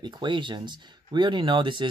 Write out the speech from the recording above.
equations, we already know this is